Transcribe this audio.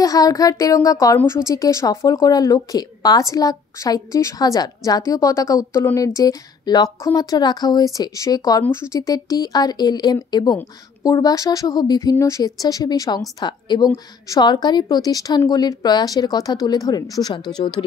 হর ঘর তেরঙ্গা কর্মসূচিকে সফল করার লক্ষ্যে 5,37,000 জাতীয় পতাকা উত্তোলনের যে লক্ষ্যমাত্রা রাখা হয়েছে, সেই কর্মসূচিতে TRLM এবং পূর্বাশা সহ বিভিন্ন স্বেচ্ছাসেবী সংস্থা এবং সরকারি প্রতিষ্ঠানগুলির প্রয়াসের কথা তুলে ধরেন সুশান্ত চৌধুরী।